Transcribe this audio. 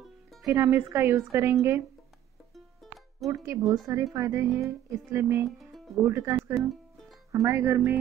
फिर हम इसका यूज़ करेंगे। गुड़ के बहुत सारे फ़ायदे हैं, इसलिए मैं गुड़ का करूँ। हमारे घर में।